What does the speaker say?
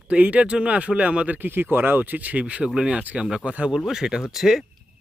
তো এইটার জন্য আসলে আমাদের কি কি করা উচিত সেই বিষয়গুলো নিয়ে আজকে আমরা কথা বলবো। সেটা হচ্ছে,